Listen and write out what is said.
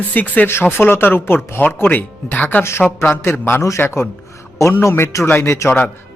6-এর সফলতার উপর ভর করে ঢাকার সব প্রান্তের মানুষ এখন অন্য মেট্রো লাইনে চড়ার